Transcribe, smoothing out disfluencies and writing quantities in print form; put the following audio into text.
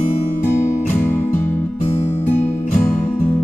(no speech)